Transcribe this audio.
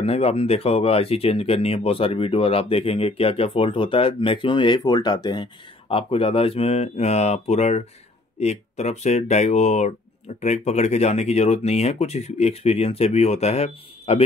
नहीं, आपने देखा होगा आईसी चेंज करनी है, बहुत सारी वीडियो और आप देखेंगे क्या क्या फॉल्ट होता है। मैक्सिमम यही फॉल्ट आते हैं। आपको ज़्यादा इसमें पूरा एक तरफ से डाई और ट्रैक पकड़ के जाने की ज़रूरत नहीं है, कुछ एक्सपीरियंस से भी होता है। अभी।